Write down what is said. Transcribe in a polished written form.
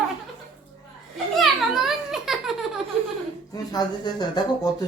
তুমি সাজতে চাইছো, দেখো কত।